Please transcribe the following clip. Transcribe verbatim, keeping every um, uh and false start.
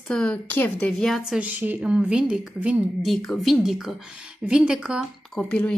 Chef de viață și îmi vindic, vindic, vindică, vindecă copilul.